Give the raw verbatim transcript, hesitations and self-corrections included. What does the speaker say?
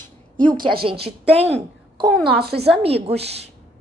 e o que a gente tem com nossos amigos.